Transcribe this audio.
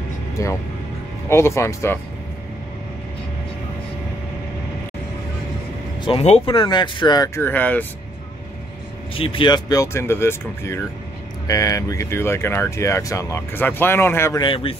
You know, all the fun stuff. So I'm hoping our next tractor has GPS built into this computer and we could do like an RTX unlock, because I plan on having every